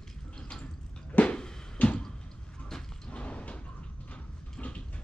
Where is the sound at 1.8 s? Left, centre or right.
Left.